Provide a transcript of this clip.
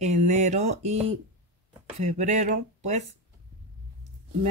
Enero y febrero, pues me